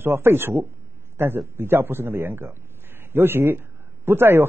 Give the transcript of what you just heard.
说废除，但是比较不是那么严格，尤其不再有。